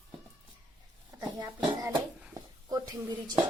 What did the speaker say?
आता हे आपले झाले कोथिंबिरीचे.